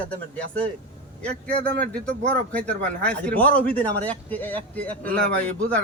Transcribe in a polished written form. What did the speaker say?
দামের আছে। একটা দামের তো বরফ খাইতে পারবেন, আইসক্রিম। বড় দিন আমার একটা একটা একটা। না ভাই, বুঝা।